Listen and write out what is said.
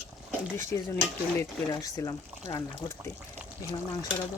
বৃষ্টির জন্য একটু লেট করে আসছিলাম রান্না করতে। এখানে মাংসটা।